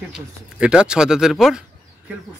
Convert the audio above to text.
এটা 6 দাঁতের পর।